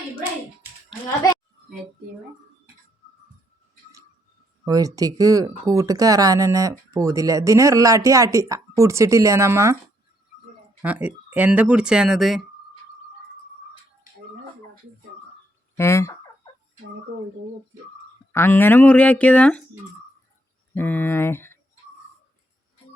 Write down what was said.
ഒരുത്തിക്ക് കൂട്ട് കയറാൻ തന്നെ പൂതില്ല. ഇതിനെ എറുളാട്ടി ആട്ടി പിടിച്ചിട്ടില്ല നമ്മ. എന്താ പിടിച്ചത്? ഏ, അങ്ങനെ മുറിയാക്കിയതാ.